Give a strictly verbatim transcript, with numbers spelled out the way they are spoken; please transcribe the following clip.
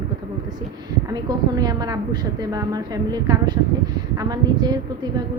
কথা বলতেছি। আমি কখনোই আমার আব্বুর সাথে বা আমার ফ্যামিলির কারোর সাথে আমার নিজের প্রতিভাগুলো।